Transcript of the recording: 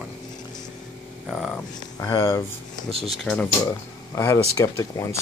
This is kind of a, I had a skeptic once.